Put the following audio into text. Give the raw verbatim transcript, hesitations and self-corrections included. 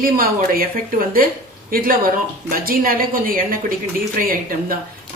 இட்லி மாவோட எஃபெக்ட் வந்து இதில் வரும். பஜ்ஜினாலே கொஞ்சம் எண்ணெய் குடிக்கும், deep fry item தான்.